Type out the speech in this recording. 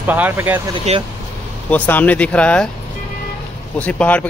पहाड़ पे गए थे, देखिए वो सामने दिख रहा है, उसी पहाड़ पे।